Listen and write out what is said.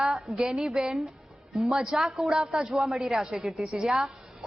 ગેનીબેન મજાક ઉડાવતા જોવા મળી રહ્યા છે. કીર્તિસિંહ, જ્યાં.